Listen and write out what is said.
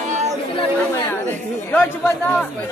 George ba na?